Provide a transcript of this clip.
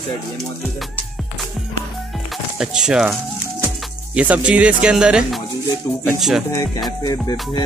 ये मौजूद है। अच्छा, ये सब चीज़ें इसके अंदर है। मौजूद है, 2 पीस सूट है, कैप है, बिब है।